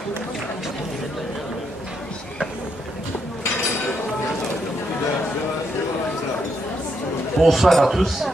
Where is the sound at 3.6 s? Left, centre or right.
Left.